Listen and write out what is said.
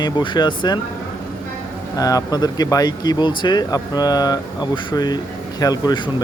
বসে আছেন। আপনাদেরকে ভাই কি বলছে আপনারা অবশ্যই খেয়াল করে শুনবেন।